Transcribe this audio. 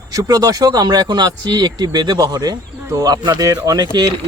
সুপ্রিয় দর্শক, আমরা এখন আছি একটি বেদে বহরে। তো আপনাদের অনেকের